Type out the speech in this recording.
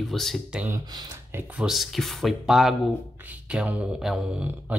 Você tem, que foi pago, que é um.